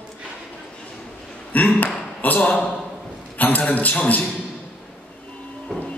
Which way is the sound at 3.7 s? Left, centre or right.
Left.